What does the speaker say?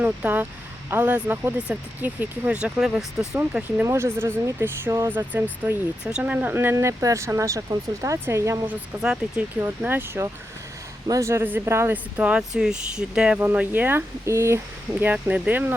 Але знаходиться в таких якихось жахливих стосунках і не може зрозуміти, що за цим стоїть. Це вже не перша наша консультація. Я можу сказати тільки одне, що ми вже розібрали ситуацію, де воно є, і, як не дивно,